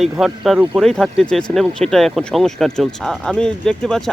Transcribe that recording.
এই ঘরটার উপরেই থাকতে চেয়েছেন এবং সেটা এখন সংস্কার চলছে। আমি দেখতে পাচ্ছি।